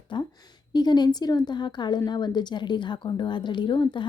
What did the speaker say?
ಈಗ ನೆನೆಸಿರುವಂತಹ ಕಾಳನ್ನು ಒಂದು ಜರಡಿಗೆ ಹಾಕ್ಕೊಂಡು ಅದರಲ್ಲಿರುವಂತಹ.